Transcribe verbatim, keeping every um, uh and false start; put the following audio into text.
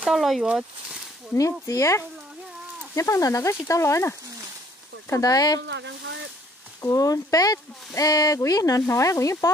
Tao lo vô nè gì á, nhớ phong thằng nó có gì tao nói nè, thằng đấy cú bé ê cú ít nó nói cú ít.